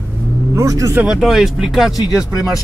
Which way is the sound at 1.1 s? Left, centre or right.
Centre.